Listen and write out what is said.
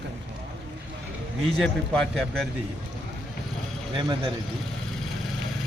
BJP party అభ్యర్థి ప్రేమేందర్ రెడ్డి.